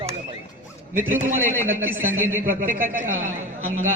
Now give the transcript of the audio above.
मित्र, तुम्हाला एक नक्कीच सांगेन, प्रत्येकाच्या अंगात.